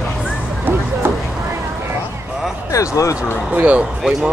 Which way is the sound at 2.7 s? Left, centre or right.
Left.